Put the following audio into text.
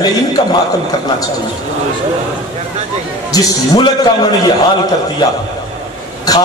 इनका मातम करना चाहिए जिस मुल्क का उन्होंने ये हाल कर दिया।